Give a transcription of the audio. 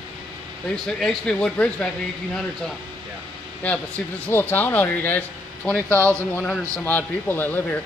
There used to be a wood bridge back in the 1800s, huh? Yeah. Yeah, but see, this little town out here, you guys, 20,100 some odd people that live here.